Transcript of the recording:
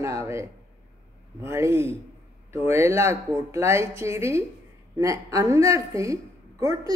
બનાવે. વળી ધોયેલા ગોટલાય ચીરી ને અંદરથી ગોટલી.